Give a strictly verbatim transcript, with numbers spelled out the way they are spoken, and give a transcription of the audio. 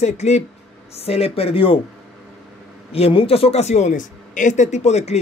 Clip se le perdió. Y en muchas ocasiones, este tipo de clip